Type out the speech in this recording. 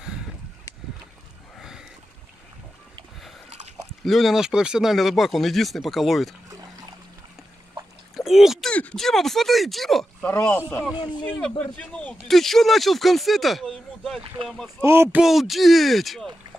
Леня наш профессиональный рыбак, он единственный пока ловит. Ух ты! Дима, посмотри, Дима! Сорвался. Ты что начал в конце-то? Обалдеть!